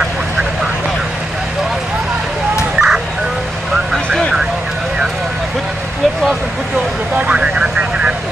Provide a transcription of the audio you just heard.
Christian, put flip-flops and put your bag in.